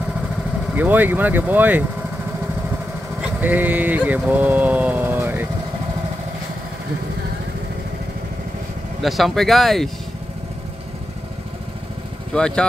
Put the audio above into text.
Geboy, gimana Geboy? Geboy. Udah sampai guys. Cuaca.